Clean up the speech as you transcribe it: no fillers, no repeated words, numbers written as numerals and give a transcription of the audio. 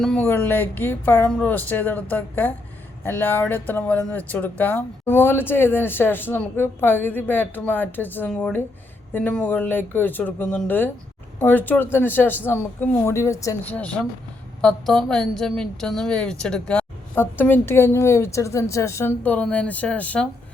മുകളിലേക്ക് പഴം റോസ്റ്റ് ചെയ്തെടുത്തൊക്കെ എല്ലാവിടെ എത്തണ പോലെ ഒന്ന് വെച്ച് കൊടുക്കാം. ഇതുപോലെ ചെയ്തതിന് ശേഷം നമുക്ക് പകുതി ബാറ്റർ മാറ്റി വെച്ചതും കൂടി ഇതിന്റെ മുകളിലേക്ക് ഒഴിച്ചു കൊടുക്കുന്നുണ്ട്. ഒഴിച്ചു കൊടുത്തതിന് ശേഷം നമുക്ക് മൂടി വെച്ചതിന് ശേഷം 10-ഓ 15-ഓ മിനിറ്റ് ഒന്ന് വേവിച്ചെടുക്കാം. 10 മിനിറ്റ് കഴിഞ്ഞ് വേവിച്ചെടുത്തതിന് ശേഷം തുറന്നതിന് ശേഷം.